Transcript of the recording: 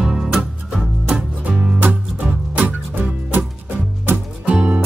(no speech)